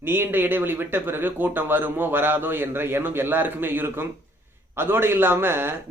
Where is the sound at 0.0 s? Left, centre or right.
Right.